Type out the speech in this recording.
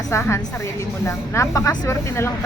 Asahan, sarili mo lang. Napakaswerte na lang.